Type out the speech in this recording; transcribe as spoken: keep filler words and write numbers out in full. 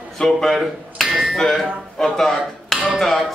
Super. Wszyscy. O tak, o tak.